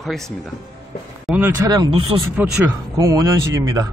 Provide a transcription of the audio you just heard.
하겠습니다. 오늘 차량 무쏘 스포츠 05년식입니다.